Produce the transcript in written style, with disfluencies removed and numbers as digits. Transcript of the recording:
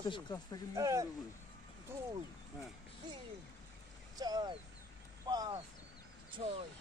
কাছ থেকে নিয়ে 1 2 3 4 5 6।